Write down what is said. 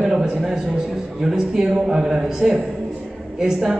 De la oficina de socios, yo les quiero agradecer esta